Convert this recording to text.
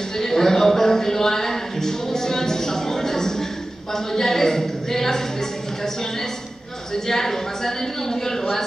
Estoy dejando para que lo hagan en sucio, en sus apuntes. Cuando ya les dé las especificaciones, entonces ya lo pasan en limpio, lo hacen.